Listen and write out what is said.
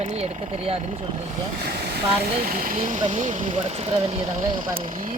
பண்ணி எடுக்க தெரியாதுன்னு சொல்கிறீங்க. பாருங்கள், இப்படி க்ளீன் பண்ணி இப்படி உடச்சிக்கிற வேண்டியதாங்க. இங்கே பாருங்கள்.